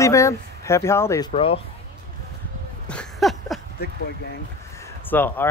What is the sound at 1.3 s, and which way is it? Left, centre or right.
Speech, left.